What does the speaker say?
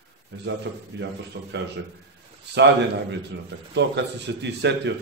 E zato i apostol kaže, sad je najbolji trenutak. To kad si se ti setio.